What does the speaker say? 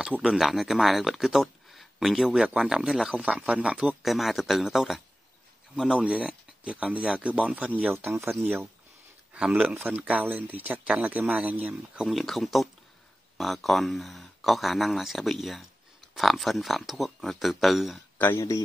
Thuốc đơn giản là cái mai nó vẫn cứ tốt. Mình kêu việc quan trọng nhất là không phạm phân phạm thuốc, cây mai từ từ nó tốt rồi, không có nôn gì đấy. Chứ còn bây giờ cứ bón phân nhiều, tăng phân nhiều, hàm lượng phân cao lên thì chắc chắn là cây mai anh em không những không tốt mà còn có khả năng là sẽ bị phạm phân phạm thuốc, rồi từ từ cây nó đi.